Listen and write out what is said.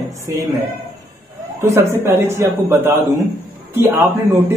Same है। तो सबसे पहले चीज आपको बता दूं कि आपने नोटिस